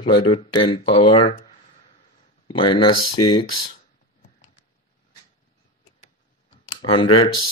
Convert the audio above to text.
With 10 power minus 6 hundreds.